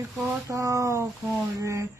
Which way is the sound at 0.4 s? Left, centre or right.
Right.